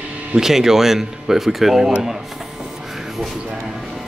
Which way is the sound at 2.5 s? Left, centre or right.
Centre.